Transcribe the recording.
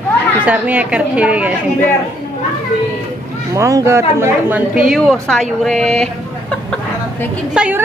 Besarnya eker dhewe guys. Monggo teman-teman, biu sayure. Sayure.